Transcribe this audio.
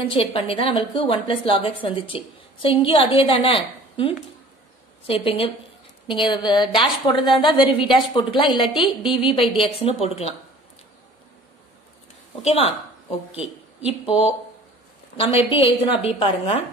Differentiate பண்ணி தான் நம்மளுக்கு 1 plus log x வந்துச்சு. ஸோ இங்கேயும் அதே தானே? ஸோ இப்போ இங்கே நீங்கள் டேஷ் போடுறதா இருந்தால் வெறும் we dash போட்டுக்கலாம், இல்லாட்டி டிவி பை டிஎக்ஸ்னு போட்டுக்கலாம். ஓகேவா? ஓகே, இப்போ நம்ம எப்படி எழுதணும் அப்படி பாருங்க.